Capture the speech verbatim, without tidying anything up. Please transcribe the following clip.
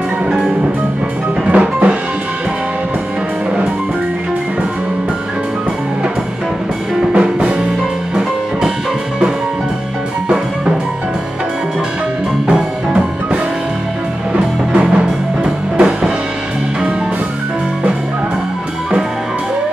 (no speech)